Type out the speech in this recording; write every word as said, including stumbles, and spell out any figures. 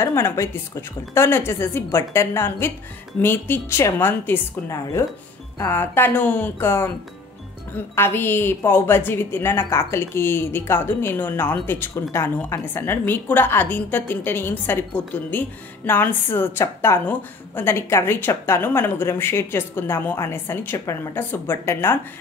మనం పోయి తీసుకొచ్చుకోవాలి. తను వచ్చేసేసి butter non with methi Chaman తీసుకున్నాడు. తను ఒక అవి పావు బజ్జీవి తిన్నా నాకు ఆకలికి ఇది కాదు, నేను నాన్ తెచ్చుకుంటాను అనేసి అన్నాడు. మీకు కూడా అది ఇంత తింటేనే ఏం సరిపోతుంది, నాన్స్ చెప్తాను, దానికి కర్రీ చెప్తాను, మనం ముగ్గురం షేర్ చేసుకుందాము అనేసి అని చెప్పాడు అనమాట. So butter non.